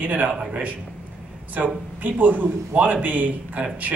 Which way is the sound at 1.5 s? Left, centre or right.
Right.